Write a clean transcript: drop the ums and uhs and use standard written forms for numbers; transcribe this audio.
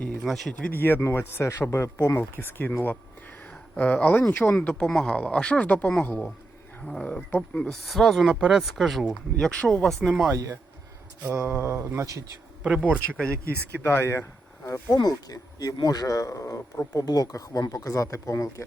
Значить, від'єднувати все, щоб помилки скинуло. Але нічого не допомагало. А що ж допомогло? Сразу наперед скажу, якщо у вас немає значить, приборчика, який скидає помилки і може по блоках вам показати помилки.